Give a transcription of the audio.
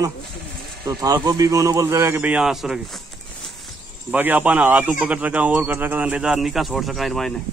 तो थाको भी मनोबल रहे कि भाई यहाँ सुरग। बाकी अपन हाथ पकड़ रखा और कर रखा, ले जा निका छोड़ सका मायने।